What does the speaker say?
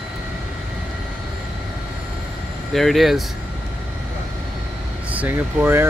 There it is. Singapore.